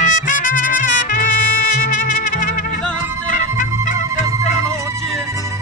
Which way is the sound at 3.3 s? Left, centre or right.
Left.